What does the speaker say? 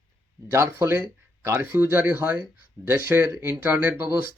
যার ফলে কারফিউ জারি হয়, দেশের ইন্টারনেট ব্যবস্থা।